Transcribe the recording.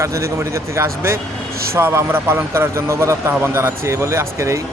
কার্যনির্বাহী কমিটি থেকে আসবে, সব আমরা পালন করার জন্য উদাত্ত আহ্বান জানাচ্ছি। এই বলে আজকের এই।